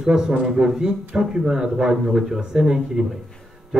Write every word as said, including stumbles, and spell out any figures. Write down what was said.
Soit son niveau de vie, tout humain a droit à une nourriture saine et équilibrée. De